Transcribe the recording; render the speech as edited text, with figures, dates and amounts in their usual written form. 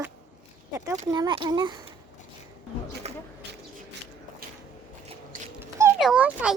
Tak tahu penamat mana. Hello, saya.